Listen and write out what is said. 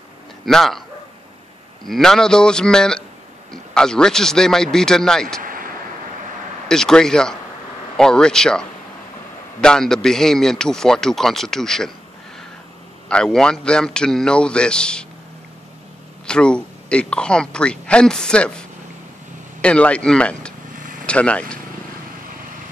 Now, none of those men, as rich as they might be tonight, is greater or richer than the Bahamian 242 Constitution. I want them to know this through a comprehensive enlightenment tonight.